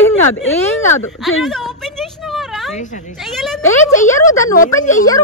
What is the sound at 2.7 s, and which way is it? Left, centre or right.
Speech, left.